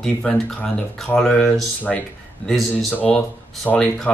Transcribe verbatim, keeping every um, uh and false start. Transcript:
Different kind of colors, like this is all solid color.